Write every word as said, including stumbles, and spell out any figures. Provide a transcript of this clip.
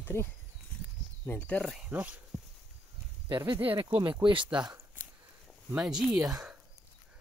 Nel terreno per vedere come questa magia.